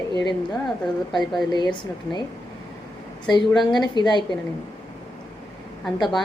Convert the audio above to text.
7-8 తర్వాత 10-10 లేయర్స్ ఉన్నట్టున్నాయి. సో ఇవి చూడంగానే ఫిదా అయిపోయినా నేను, అంత బాగా.